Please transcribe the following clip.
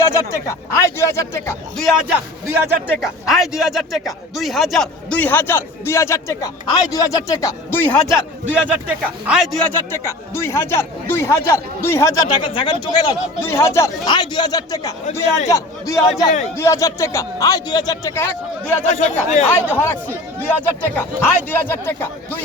হাজার টাকা, আয় 2000 টাকা, 2000, 2000 টাকা, আয় 2000 টাকা, 2000, 2000, 2000 টাকা, আয় 2000 টাকা, 2000, 2000 টাকা, আয় 2000 টাকা, 2000, 2000, 2000 টাকা, জায়গা চোখে গেলাম, 2000, আয় 2000 টাকা, 2000, 2000, 2000 টাকা, আয় 2000 টাকা, এক 2000 টাকা, আয় রাখছি 2000 টাকা, আয় 2000 টাকা, দুই।